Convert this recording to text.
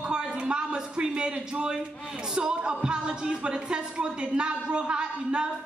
Cards and mama's cremated joy. Sold apologies, but the test score did not grow high enough.